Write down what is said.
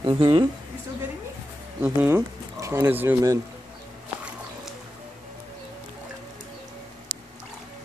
Mm-hmm. You still getting me? Mm-hmm. Trying to zoom in.